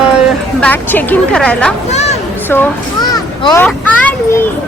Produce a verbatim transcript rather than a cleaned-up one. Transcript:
Bag check in करायला. So हो.